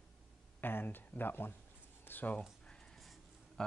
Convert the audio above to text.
and that one. So.